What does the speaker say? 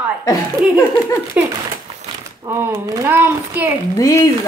Oh no, I'm scared. These